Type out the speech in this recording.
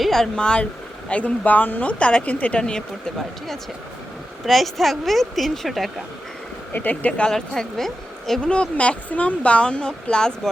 আর মার একদম 52, তারা কিন্তু এটা নিয়ে পড়তে পারে, ঠিক আছে? প্রাইস থাকবে 300 টাকা। এটা একটা কালার থাকবে। এগুলো ম্যাক্সিমাম 52 প্লাস।